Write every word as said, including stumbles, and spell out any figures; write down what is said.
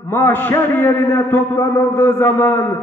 Mahşer yerine toplanıldığı zaman.